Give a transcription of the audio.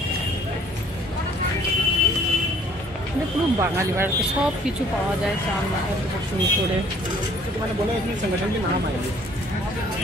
মানে পুরো বাঙালি বাড়িতে সব কিছু পাওয়া যায়, চান মাথা থেকে শুরু করে।